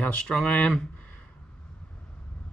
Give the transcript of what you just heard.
How strong I am.